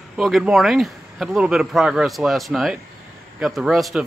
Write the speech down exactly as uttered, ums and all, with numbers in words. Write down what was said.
Well, good morning. Had a little bit of progress last night. Got the rest of